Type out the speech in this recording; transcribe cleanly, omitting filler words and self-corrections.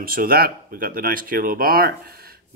So that, we've got the nice Kalo bar.